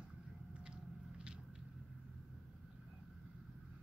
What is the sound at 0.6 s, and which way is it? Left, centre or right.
Biting, centre.